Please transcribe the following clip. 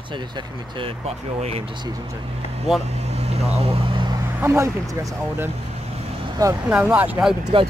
So they've taken me to quite a few away games this season. So one, you know, I'm hoping to go to Oldham. No, I'm not actually hoping to go to.